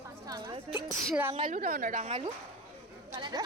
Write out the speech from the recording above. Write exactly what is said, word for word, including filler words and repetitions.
রাঙালু দাও না, রাঙালু।